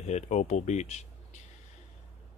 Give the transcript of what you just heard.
Hit Opal Beach.